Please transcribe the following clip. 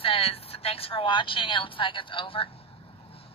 Says, thanks for watching. It looks like it's over.